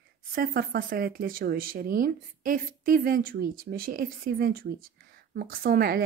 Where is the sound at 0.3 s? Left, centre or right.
Right.